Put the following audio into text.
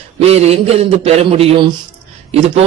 வேறு எங்கிருந்து பெற முடியும்? இது.